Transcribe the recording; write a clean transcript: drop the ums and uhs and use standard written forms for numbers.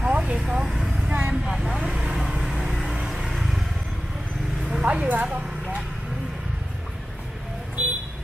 Ủa gì cô? Cho em hỏi đó. Hỏi gì hả cô? Dạ.